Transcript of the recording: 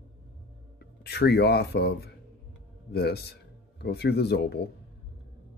Tree off of this, go through the Zobel.